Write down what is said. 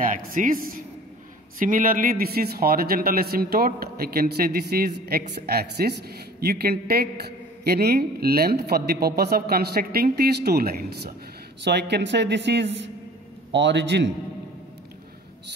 Axis. Similarly, this is horizontal asymptote. I can say this is x-axis. You can take any length for the purpose of constructing these two lines. So I can say this is origin.